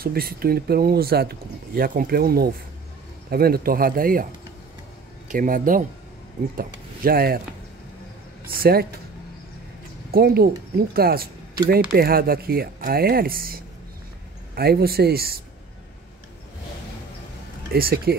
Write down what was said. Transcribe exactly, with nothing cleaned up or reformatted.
Substituindo pelo um usado. Já comprei um novo. Tá vendo torrado aí, ó? Queimadão? Então, já era. Certo? Quando, no caso, tiver emperrado aqui a hélice, aí vocês... Esse aqui.